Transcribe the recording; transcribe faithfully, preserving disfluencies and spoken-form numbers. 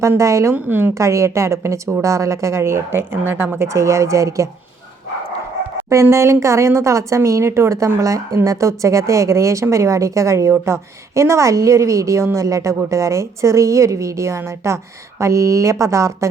അപ്പം എന്തായാലും കഴിയട്ടെ, അടുപ്പിന് ചൂടാറലൊക്കെ കഴിയട്ടെ, എന്നിട്ട് നമുക്ക് ചെയ്യാൻ വിചാരിക്കാം. അപ്പോൾ എന്തായാലും കറിയൊന്ന് തിളച്ച മീനിട്ട് കൊടുത്തമ്പോൾ ഇന്നത്തെ ഉച്ചക്കത്തെ ഏകദേശം പരിപാടിയൊക്കെ കഴിയും കേട്ടോ. ഇന്ന് വലിയൊരു വീഡിയോ ഒന്നുമല്ല കേട്ടോ കൂട്ടുകാരെ, ചെറിയൊരു വീഡിയോ ആണ് കേട്ടോ. വലിയ പദാർത്ഥം.